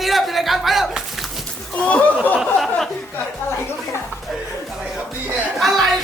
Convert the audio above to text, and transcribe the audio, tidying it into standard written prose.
นี่แล้วปิดรายการไปแล้ว อะไรครับเนี่ย อะไรครับเนี่ย อะไร